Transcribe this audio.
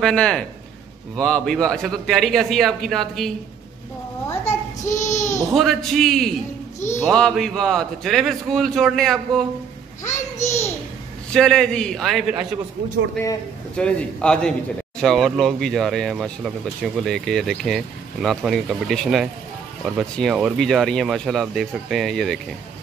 पहना है, वाह भाई वाह। अच्छा, तो तैयारी कैसी है आपकी नात की? बहुत अच्छी। बहुत अच्छी, वाह भाई वाह। तो चले फिर स्कूल छोड़ने आपको? हाँ जी। चले जी, आए फिर आयशा को स्कूल छोड़ते हैं। तो चले जी, आ जाए भी चले। अच्छा, और लोग भी जा रहे हैं माशाल्लाह अपने बच्चियों को लेके। ये देखें नात ख्वानी का कंपटीशन है और बच्चियाँ और भी जा रही हैं माशाल्लाह, आप देख सकते हैं। ये देखें।